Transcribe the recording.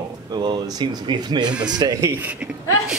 Well, it seems we've made a mistake.